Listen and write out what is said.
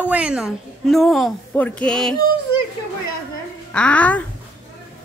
Bueno, no, ¿por qué? No sé qué voy a hacer. Ah.